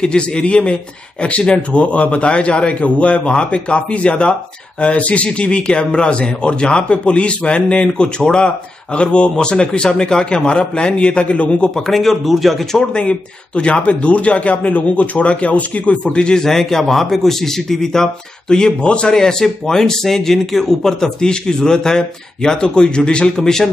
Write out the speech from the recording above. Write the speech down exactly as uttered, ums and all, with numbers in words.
कि जिस एरिया में एक्सीडेंट हो बताया जा रहा है कि हुआ है, वहां पे काफी ज्यादा सी C T V cameras हैं और जहां पे पुलिस वैन ने इनको छोड़ा, अगर वो मोहसिन नकवी साहब ने कहा कि हमारा प्लान ये था कि लोगों को पकड़ेंगे और दूर जाके छोड़ देंगे, तो जहां पे दूर जाके आपने लोगों को छोड़ा, क्या उसकी कोई फुटेजेस हैं, क्या वहां पे कोई सी C T V था? तो ये बहुत सारे ऐसे पॉइंट्स हैं जिनके ऊपर तफ्तीश की जरूरत है, या तो कोई जुडिशल कमीशन।